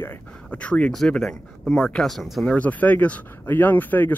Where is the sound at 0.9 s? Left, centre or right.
Centre.